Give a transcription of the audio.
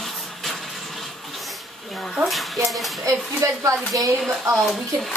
Yeah. Huh? Yeah, and if you guys buy the game, we can.